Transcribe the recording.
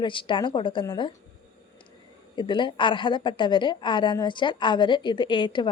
വെച്ചിട്ടാണ് കൊടുക്കുന്നത്. ഇതിൽ അർഹതപ്പെട്ടവർ ആരാന്ന് വെച്ചാൽ അവർ ഇത്.